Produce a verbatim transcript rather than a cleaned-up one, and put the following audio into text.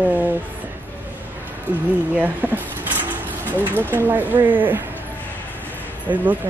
Yeah. They looking like red. They looking.